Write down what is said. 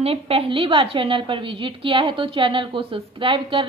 ने पहली बार चैनल पर विजिट किया है तो चैनल को सब्सक्राइब कर।